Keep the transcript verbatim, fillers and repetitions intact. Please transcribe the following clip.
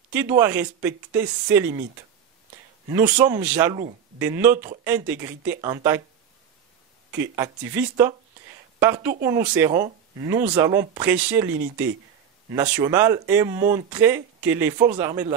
Qui doit respecter ses limites. Nous sommes jaloux de notre intégrité en tant qu'activistes. Partout où nous serons, nous allons prêcher l'unité nationale et montrer que les forces armées de la